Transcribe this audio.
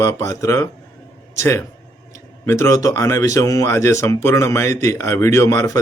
પાત્ર છે. મિત્રો, તો આના વિશે હું આજે સંપૂર્ણ માહિતી આ વિડીયો મારફત.